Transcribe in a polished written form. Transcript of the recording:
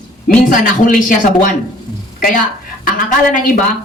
Minsan nahuli siya sa buwan. Kaya ang akala ng iba,